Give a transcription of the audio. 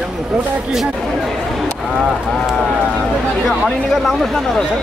एउटा कि अनिनी गरेर लाउनुहोस् न।